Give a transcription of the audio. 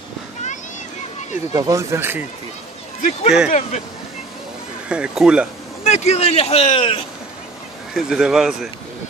איזה דבר זה, אחי. זה כולה BMW. כולה. מה קרה לך? איזה דבר זה.